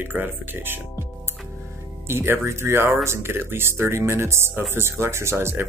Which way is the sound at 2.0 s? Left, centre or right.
Right.